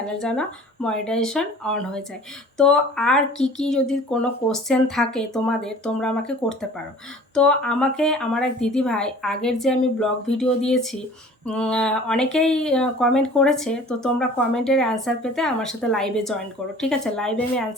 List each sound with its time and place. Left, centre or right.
0.0 s speech: centre